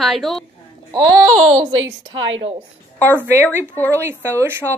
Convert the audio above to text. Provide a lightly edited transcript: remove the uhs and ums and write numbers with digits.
All these titles are very poorly photoshopped.